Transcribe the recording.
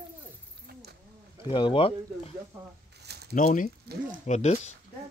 Yeah, what? Noni? What this?